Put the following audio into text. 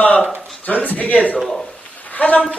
전 세계에서 가장